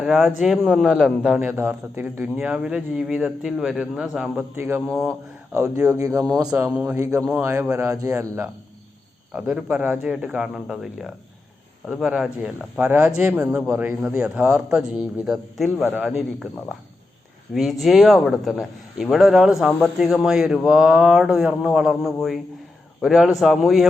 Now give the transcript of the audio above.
പരാജയം എന്ന് പറഞ്ഞാൽ എന്താണ് യഥാർത്ഥത്തിൽ? ദുന്യാവിലെ ജീവിതത്തിൽ വരുന്ന സാമ്പത്തികമോ ഔദ്യോഗികമോ സാമൂഹികമോ ആയ പരാജയമല്ല. അതൊരു പരാജയമായിട്ട് കാണേണ്ടതില്ല. അത് പരാജയമല്ല. പരാജയം എന്ന് പറയുന്നത് യഥാർത്ഥ ജീവിതത്തിൽ വരാനിരിക്കുന്നതാണ്. വിജയം അവിടെ തന്നെ. ഇവിടെ ഒരാൾ സാമ്പത്തികമായി ഒരുപാട് ഉയർന്നു വളർന്നു പോയി, ഒരാൾ സാമൂഹ്യ